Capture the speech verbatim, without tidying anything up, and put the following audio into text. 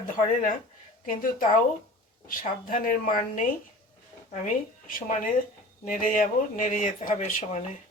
ধরে না, কিন্তু তাও সাবধানের মান নেই। আমি সমানে নেড়ে যাব, নেড়ে যেতে হবে সমানে।